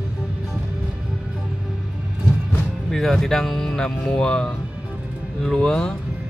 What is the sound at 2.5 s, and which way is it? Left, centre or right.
Speech, centre.